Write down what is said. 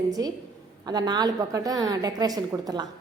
செஞ்சு அந்த 4 பக்கட்டும் டெக்கரேஷன் கொடுத்துடலாம்.